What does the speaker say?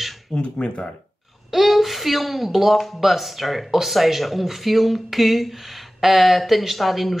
Um documentário. Um filme blockbuster, ou seja, um filme que tenha estado nos